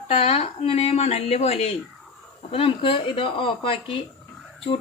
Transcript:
മുട്ട ഇങ്ങനെ മണല് പോലെ. അപ്പോൾ നമുക്ക് ഇത് ഓഫാക്കി.